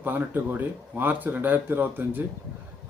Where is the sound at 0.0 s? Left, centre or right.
Right.